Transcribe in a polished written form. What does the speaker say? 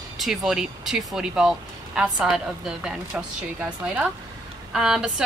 240 volt outside of the van, which I'll show you guys later. But so